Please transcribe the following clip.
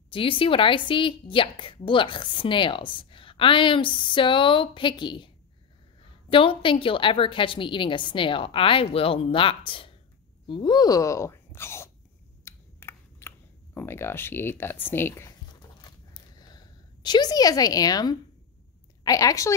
Do you see what I see? Yuck, blech, snails. I am so picky. Don't think you'll ever catch me eating a snail. I will not. Ooh. Oh my gosh, he ate that snake. Choosy as I am, I actually